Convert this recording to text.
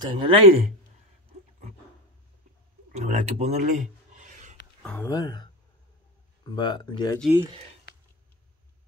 Está en el aire. Habrá que ponerle, a ver, va de allí.